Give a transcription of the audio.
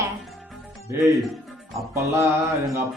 டேய், அப்பெல்லாம் எங்க.